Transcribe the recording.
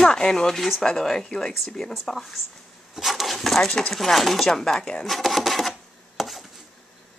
Not animal abuse, by the way. He likes to be in this box. I actually took him out and he jumped back in.